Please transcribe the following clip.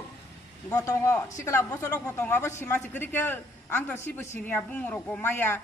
Bo tongo, sikla bosor rok bo tongo, abo sima si kwrwi khe ang to sibo siniya, bumung rok bo maya.